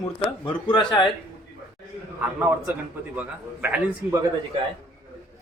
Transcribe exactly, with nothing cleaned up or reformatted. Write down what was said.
मूर्त भरपूर अशा आहेत. हरणावरचा गणपती बघा, बॅलेन्सिंग बघा त्याची काय.